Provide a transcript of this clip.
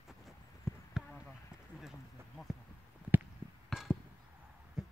Dobra, uderz mi znowu, mocno.